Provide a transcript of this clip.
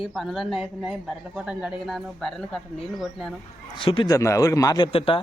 పనులన్నీ అయిపోయినాయి. బర్రెల కొట్టం కడిగినాను, బర్రెల కట్ట నీళ్లు కొట్టినాను. చూపిద్దా ఊరికి మాట చెప్తేట.